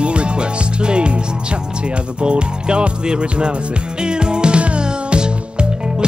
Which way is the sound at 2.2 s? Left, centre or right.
Right.